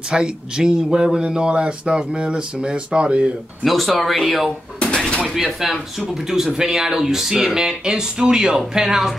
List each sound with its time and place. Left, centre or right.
0.1 s speech: centre
3.6 s speech: centre
4.9 s bird: centre
5.2 s speech: centre